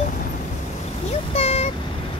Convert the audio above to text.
Yuka.